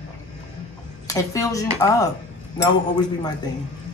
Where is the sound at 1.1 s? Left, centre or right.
Centre.